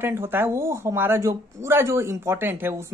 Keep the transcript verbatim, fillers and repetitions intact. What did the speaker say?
होता है वो हमारा जो पूरा जो इम्पोर्टेंट है उसमें।